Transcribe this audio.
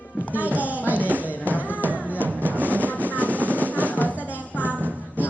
ป้ายแดง ป้ายแดงเลยนะครับคุณเลือกนะครับ ราคานะคะขอแสดงความยิ